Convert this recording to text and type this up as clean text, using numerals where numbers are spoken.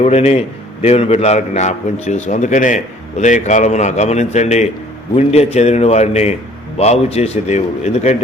దేవుడని దేవుని బిడ్డలారా జ్ఞాపకం చేసు. అందుకనే ఉదయకాలమున గమనించండి, గుండె చెదిరిన వారిని బాగు చేసే దేవుడు. ఎందుకంటే